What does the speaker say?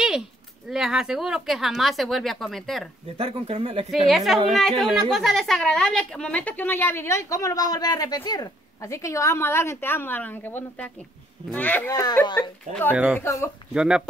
Les aseguro que jamás se vuelve a cometer. De estar con Carmela. Sí, esa es una cosa desagradable, momentos que uno ya vivió y cómo lo va a volver a repetir. Así que yo amo a Darwin, te amo, Darwin, aunque vos no estés aquí. Pero yo me